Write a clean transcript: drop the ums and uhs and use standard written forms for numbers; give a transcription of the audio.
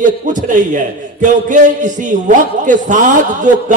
कुछ नहीं है, क्योंकि इसी वक्त के साथ जो।